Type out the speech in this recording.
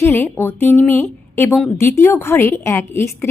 ছেলে ও 3 মেয়ে এবং দ্বিতীয় ঘরের এক স্ত্রী।